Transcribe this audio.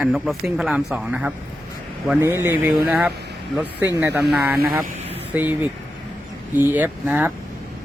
นกรถซิ่งพระราม2นะครับ วันนี้รีวิวนะครับ รถซิ่งในตำนานนะครับ Civic EF นะครับ